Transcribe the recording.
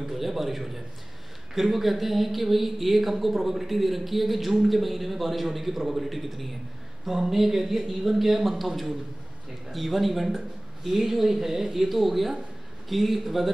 हो जाए, बारिश हो जाए। फिर वो कहते हैं कि भाई एक हमको प्रोबेबिलिटी दे रखी है कि जून के महीने में बारिश होने की प्रोबेबिलिटी कितनी है, तो हमने ये कह दिया E1 क्या है, month of June, E1 event। A जो है, ए तो हो गया कि वेदर।